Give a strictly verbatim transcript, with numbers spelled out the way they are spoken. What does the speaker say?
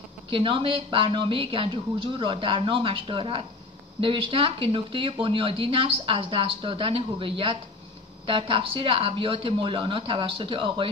که نام برنامه گنج حضور را در نامش دارد، نوشتم که نکته بنیادین است از دست دادن هویت در تفسیر ابیات مولانا توسط آقای.